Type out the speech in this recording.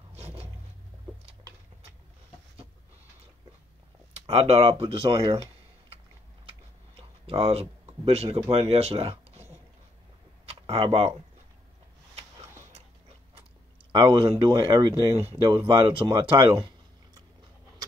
I thought I put this on here. I was bitching and complaining yesterday. How about I wasn't doing everything that was vital to my title.